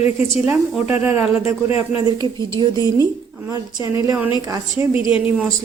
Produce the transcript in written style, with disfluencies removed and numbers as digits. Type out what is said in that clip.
রেখেছিলাম, ওটার আর আলাদা করে আপনাদেরকে ভিডিও দিইনি। আমার চ্যানেলে অনেক আছে বিরিয়ানি মশলা।